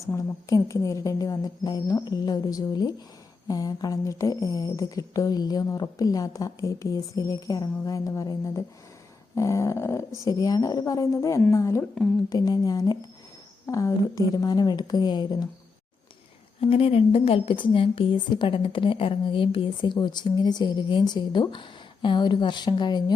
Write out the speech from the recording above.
ഒക്കെ എനിക്ക് നേരിടേണ്ടി വന്നിട്ടുണ്ടായിരുന്നു. ഉള്ള ഒരു ജോലി കളഞ്ഞിട്ട് ഇത് കിട്ടുമോ ഇല്ലയോ എന്ന് ഉറപ്പില്ലാത്ത ഈ PSCയിലേക്ക് ഇറങ്ങുക എന്ന് പറയുന്നത് ശരിയാണ് അവർ പറയുന്നത്. എന്നാലും പിന്നെ ഞാൻ ആ ഒരു തീരുമാനമെടുക്കുകയായിരുന്നു. അങ്ങനെ രണ്ടും കൽപ്പിച്ച് ഞാൻ PSC പഠനത്തിന് ഇറങ്ങുകയും PSC കോച്ചിങ്ങിന് ചേരുകയും ചെയ്തു. ഒരു വർഷം കഴിഞ്ഞു.